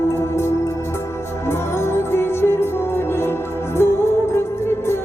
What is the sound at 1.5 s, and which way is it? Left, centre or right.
Music, left.